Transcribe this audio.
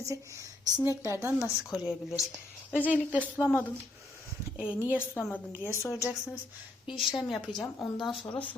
Sineklerden nasıl koruyabiliriz? Özellikle sulamadım. Niye sulamadım diye soracaksınız. Bir işlem yapacağım. Ondan sonra.